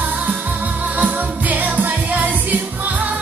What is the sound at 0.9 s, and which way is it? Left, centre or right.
Music, right.